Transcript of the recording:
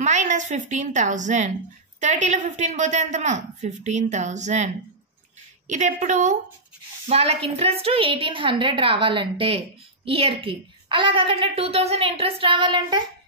Minus 15,000. 30లో 15 పోతే ఎంతమా? 15,000. ఇది ఎప్పుడు వాళ్ళకి ఇంట్రెస్ట్ 1800 రావాలంటే ఇయర్కి. అలా కాకుండా 2000 ఇంట్రెస్ట్ రావాలంటే?